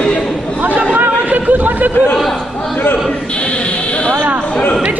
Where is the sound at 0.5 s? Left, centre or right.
Right.